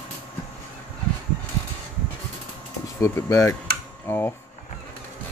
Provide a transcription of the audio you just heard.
Just flip it back off.